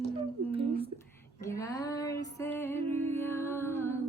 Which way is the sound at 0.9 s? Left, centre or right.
Centre.